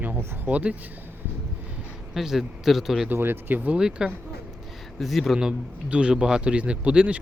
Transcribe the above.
Нього входить. Бачите, територія доволі таки велика. Зібрано дуже багато різних будиночків.